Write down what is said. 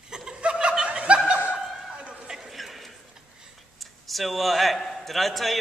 So, hey, did I tell you